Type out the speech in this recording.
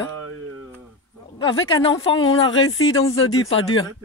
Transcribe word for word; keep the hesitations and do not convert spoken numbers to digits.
Avec un enfant, on a réussi, donc je dis pas dur.